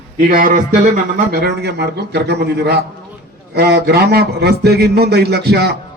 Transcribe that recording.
ಈಗ ಆ ರಸ್ತೆಯಲ್ಲೇ ನನ್ನನ್ನ ಮೆರವಣಿಗೆ ಮಾಡ್ಕೊಂಡು ಕರ್ಕೊಂಡ್ ಬಂದಿದ್ದೀರಾ. ಗ್ರಾಮ ರಸ್ತೆಗೆ ಇನ್ನೊಂದು 5 ಲಕ್ಷ.